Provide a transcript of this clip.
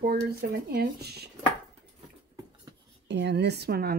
Quarters of an inch. And this one on